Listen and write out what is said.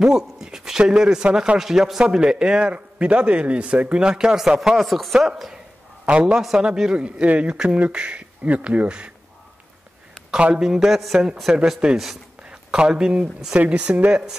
Bu şeyleri sana karşı yapsa bile eğer bidat ehli ise, günahkarsa, fasıksa Allah sana bir yükümlülük yüklüyor. Kalbinde sen serbest değilsin. Kalbin sevgisinde